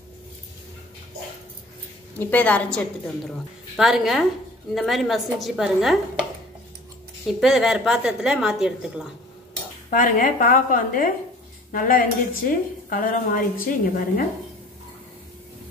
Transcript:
இப்போ இதை அரைச்சி எடுத்துகிட்டு வந்துடுவோம். பாருங்கள், இந்த மாதிரி மசிஞ்சு பாருங்கள். இப்போ இதை வேறு பாத்திரத்தில் மாற்றி எடுத்துக்கலாம். பாருங்கள், பாவக்காய் வந்து நல்லா வெந்துடுச்சு, கலரும் மாறிடுச்சு. இங்கே பாருங்கள்.